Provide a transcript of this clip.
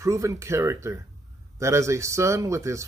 Proven character, that as a son with his